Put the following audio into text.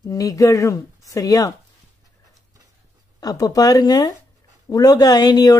நிகழும். சரியா? அப்ப பாருங்க, உலோக அயனியோட.